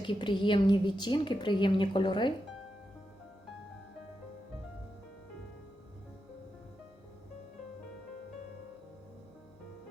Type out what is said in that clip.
Такі приємні відтінки, приємні кольори.